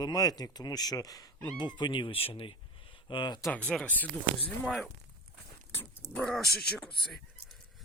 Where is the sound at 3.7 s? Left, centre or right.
Centre.